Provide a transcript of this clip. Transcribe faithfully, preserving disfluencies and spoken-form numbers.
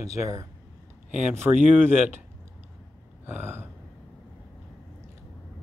There. And for you that uh,